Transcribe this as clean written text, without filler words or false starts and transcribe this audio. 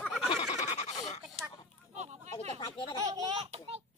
តែវាចិត្តខ្លាចគេទេ។